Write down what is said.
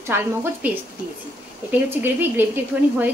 চালমগজ paste দিয়েছি। এটাই হচ্ছে গ্রেভি। গ্রেভিটা একটুখানি হয়ে